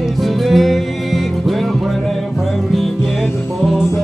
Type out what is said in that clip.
Today, when I finally get the.